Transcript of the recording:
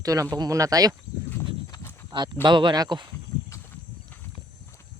Ito lang po muna tayo. At bababa na ako.